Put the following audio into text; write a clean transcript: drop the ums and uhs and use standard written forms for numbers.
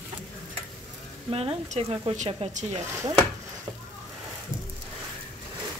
Mala nteekako chapati yaffe.